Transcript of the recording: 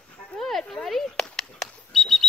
Good. Ready?